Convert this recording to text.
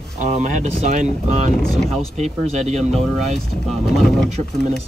I had to sign on some house papers. I had to get them notarized. I'm on a road trip from Minnesota.